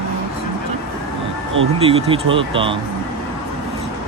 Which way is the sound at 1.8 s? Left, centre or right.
Centre.